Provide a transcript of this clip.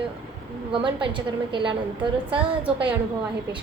वमन पंचकर्म केल्यानंतरचा जो काही अनुभव आहे.